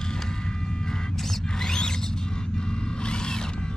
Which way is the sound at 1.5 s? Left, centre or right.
Left.